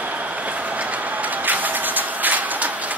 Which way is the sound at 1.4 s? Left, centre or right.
Right.